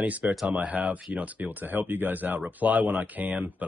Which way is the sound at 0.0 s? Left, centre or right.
Right.